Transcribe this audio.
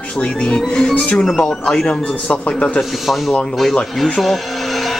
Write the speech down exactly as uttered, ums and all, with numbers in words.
Actually, the strewn about items and stuff like that that you find along the way like usual.